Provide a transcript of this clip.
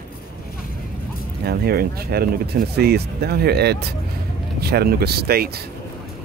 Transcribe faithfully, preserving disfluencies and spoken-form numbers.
Down here in Chattanooga, Tennessee. It's down here at Chattanooga State.